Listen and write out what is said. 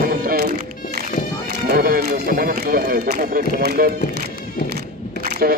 मुख्यमंत्री महोदय ने सम्मानित किया है deputy parade commander.